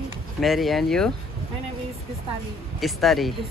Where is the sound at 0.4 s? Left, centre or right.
Centre.